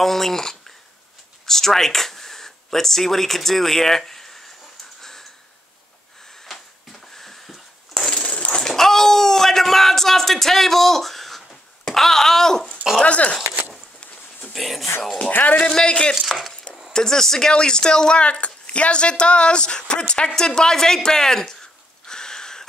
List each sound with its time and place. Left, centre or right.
0.0 s a woman's voice: centre
6.4 s a sound: centre
8.2 s a sound: left
13.0 s music: left
14.5 s speech: centre
15.1 s music: left
15.6 s speech: left
16.2 s chopping: centre
16.9 s a woman's voice: centre
22.0 s sniff: centre